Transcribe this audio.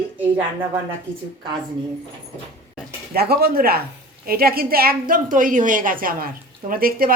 এই রান্নাবান্না কিছু কাজ নিয়ে। দেখো বন্ধুরা, এটা কিন্তু একদম তৈরি হয়ে গেছে আমার, তোমরা দেখতে।